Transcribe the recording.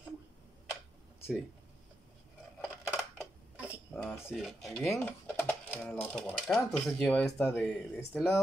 Sí. Así. Así es, muy bien. Tenemos la otra por acá. Entonces lleva esta de este lado.